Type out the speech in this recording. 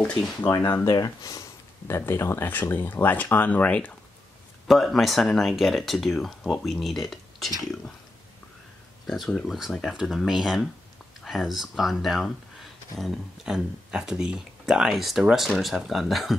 Going on there that they don't actually latch on right. But my son and I get it to do what we need it to do. That's what it looks like after the mayhem has gone down and after the guys, the wrestlers, have gone down.